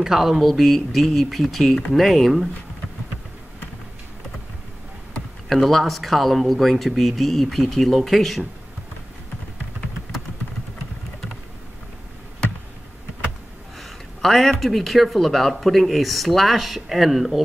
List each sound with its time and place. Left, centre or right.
0.0 s speech: centre
5.5 s speech: centre
13.7 s speech: centre